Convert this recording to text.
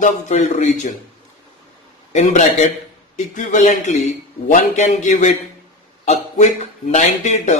The filled region. In bracket, equivalently, one can give it a quick 90 turn.